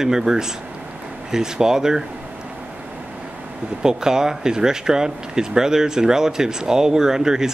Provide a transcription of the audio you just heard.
Members, his father, the Pokah, his restaurant, his brothers and relatives, all were under his